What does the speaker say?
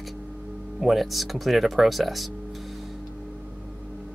When it's completed a process.